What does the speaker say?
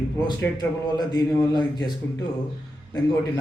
Prostate trouble వల్ల దీనివల్ల ఇది చేసుకుంటూ ఇంకోటి.